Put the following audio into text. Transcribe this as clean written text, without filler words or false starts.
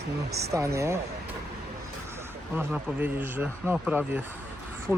Stanie. Można powiedzieć, że no prawie full.